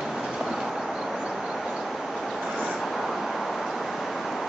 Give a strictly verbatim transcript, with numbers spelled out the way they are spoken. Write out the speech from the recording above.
(no speech)